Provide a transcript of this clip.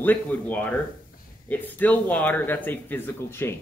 Liquid water. It's still water, that's a physical change.